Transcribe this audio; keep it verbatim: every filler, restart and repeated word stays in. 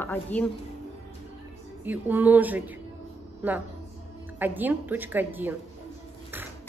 один и умножить на один точка один.